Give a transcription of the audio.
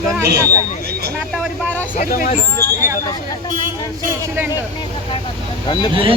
आणि आता वर 1200 रुपये सिलेंडर.